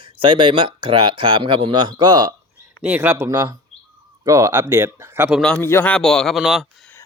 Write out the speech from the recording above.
ใช้ใบมะขามครับผมเนาะก็ นี่ครับผมเนาะ ก็อัปเดตครับผมเนาะมีอยู่5บ่อครับผมเนาะ